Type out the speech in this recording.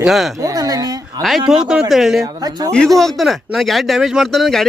ಹಾಂ. ಹೋಗಲ್ಲ ನೀ. ಆಯ್ತು, ಹೋಗ್ತಾನಂತ ಹೇಳಿ. ಈಗೂ ಹೋಗ್ತಾನೆ. ನಾ ಗಾಡಿ ಡ್ಯಾಮೇಜ್ ಮಾಡ್ತಾನೆ, ಗಾಡಿ.